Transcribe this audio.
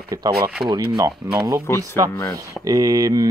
Qualche tavola a colori? No, non l'ho vista. Forse In mezzo.